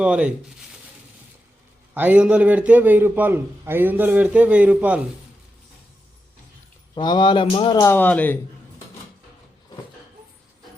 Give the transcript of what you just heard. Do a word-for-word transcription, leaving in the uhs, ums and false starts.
ఐదు వందలు పెడితే వెయ్యి రూపాయలు, ఐదు వందలు పెడితే వెయ్యి రూపాయలు. రావాలమ్మా, రావాలి.